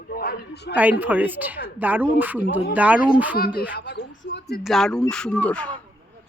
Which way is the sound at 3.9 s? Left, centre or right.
Left.